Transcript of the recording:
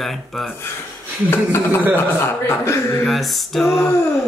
But you guys still.